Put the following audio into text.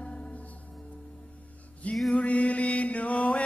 You really know.